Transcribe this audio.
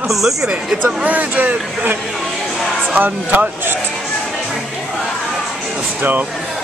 Look at it. It's a virgin. It's untouched. That's dope.